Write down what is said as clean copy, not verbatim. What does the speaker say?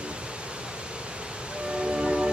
(no speech)